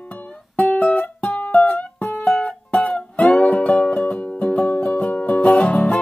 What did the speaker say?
(no speech)